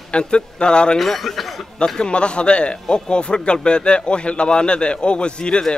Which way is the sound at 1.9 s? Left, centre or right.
Left.